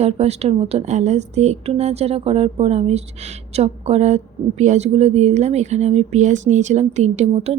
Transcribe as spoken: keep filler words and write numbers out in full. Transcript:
চার পাঁচটার মতন এলাচ দিয়ে একটু নাড়াচাড়া করার পর আমি চপ করা পেঁয়াজগুলো দিয়ে দিলাম। এখানে আমি পেঁয়াজ নিয়েছিলাম তিনটে মতন।